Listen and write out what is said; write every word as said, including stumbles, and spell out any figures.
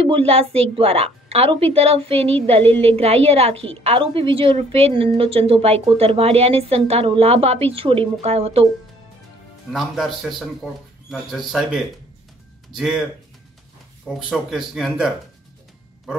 હબીબુલ્લા શેખ દ્વારા આરોપી તરફેની દલીલને ગ્રાહ્ય રાખી આરોપી વિજય ઉર્ફે નન્નો ચંદુભાઈ કોતરવાડિયાને શંકાનો લાભ આપી છોડી મુકાયો હતો. નામદાર સેશન કોર્ટના જજ સાહેબે જે પોક્સો કેસની અંદર.